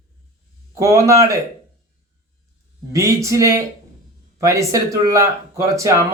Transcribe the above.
കോന്നാട് ബീച്ചിലെ പരിസരത്തുള്ള കുറച്ച്.